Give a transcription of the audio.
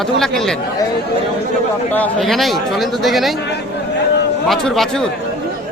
কতগুলা কিনলেন এখানেই? চলেন তো দেখে নেই। বাছুর বাছুর।